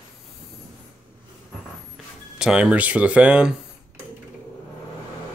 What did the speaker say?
Timers for the fan.